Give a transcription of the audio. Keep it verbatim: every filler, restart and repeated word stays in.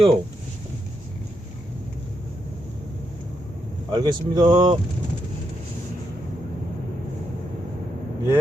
알겠습니다. 예.